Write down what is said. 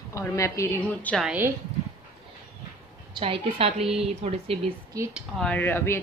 और मैं पी रही हूँ चाय। चाय के साथ लिए ये थोड़े से बिस्किट। और अभी।